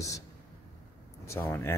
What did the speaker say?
It's all in.